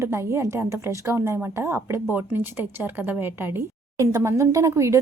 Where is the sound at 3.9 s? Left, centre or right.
Right.